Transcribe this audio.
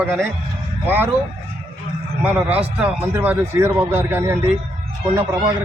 కానీ వారు మన రాష్ట్ర మంత్రివారు శ్రీధర్ బాబు గారు కానివ్వండి, పొన్నం ప్రభాకర్.